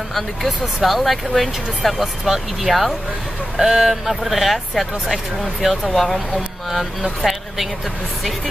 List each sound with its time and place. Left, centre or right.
0.1 s speech: centre